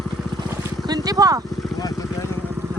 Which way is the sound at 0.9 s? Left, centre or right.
Centre.